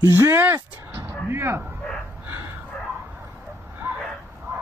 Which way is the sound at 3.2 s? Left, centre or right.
Right.